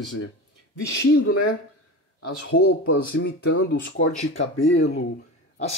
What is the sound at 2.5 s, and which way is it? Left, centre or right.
Speech, left.